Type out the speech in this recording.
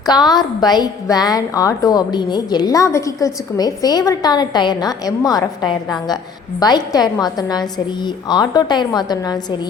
Car, bike, van, auto அப்படின்னு எல்லா வெஹிக்கிள்ஸுக்குமே ஃபேவரட்டான டயர்னா எம்ஆர்எஃப் டயர் தாங்க. பைக் டயர் மாற்றினாலும் சரி, ஆட்டோ டயர் மாற்றினாலும் சரி.